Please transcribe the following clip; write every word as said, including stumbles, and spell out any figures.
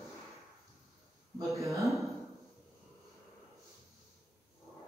Bakın.